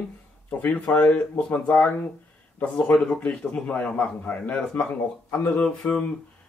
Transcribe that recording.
Auf jeden Fall muss man sagen, das ist auch heute wirklich, das muss man eigentlich auch machen halt. Ne? Das machen auch andere Firmen.